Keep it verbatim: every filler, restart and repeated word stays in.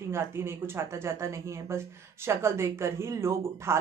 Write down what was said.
आती नहीं, कुछ आता जाता नहीं है, बस शक्ल देखकर ही लोग उठा।